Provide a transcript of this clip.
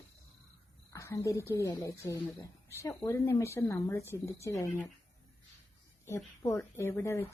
അഹങ്കരിക്കുകയല്ലേ ചെയ്യുന്നത്. പക്ഷെ ഒരു നിമിഷം നമ്മൾ ചിന്തിച്ചു കഴിഞ്ഞാൽ എപ്പോൾ എവിടെ വെച്ച്.